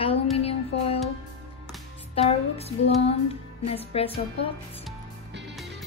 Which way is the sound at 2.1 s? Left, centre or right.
Centre.